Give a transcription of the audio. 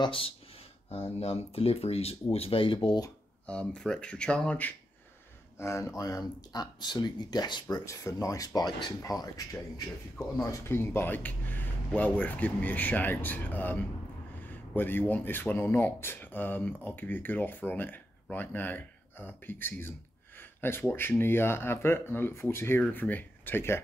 Us, and delivery is always available for extra charge. And I am absolutely desperate for nice bikes in part exchange. So if you've got a nice clean bike, well worth giving me a shout. Whether you want this one or not, I'll give you a good offer on it right now, peak season. Thanks for watching the advert, and I look forward to hearing from you. Take care.